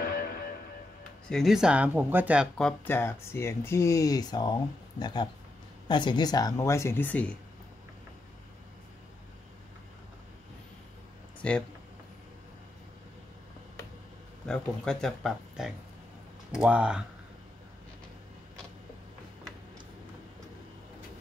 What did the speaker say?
เสียงที่ 3 ผมก็จะก๊อปจากเสียงที่ 2 นะครับ เสียงที่ 3 มาไว้เสียงที่ 4 เซฟ แล้วผมก็จะปรับแต่ง ว่า